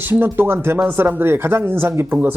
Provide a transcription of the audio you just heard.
10년 동안 대만 사람들에게 가장 인상 깊은 것은?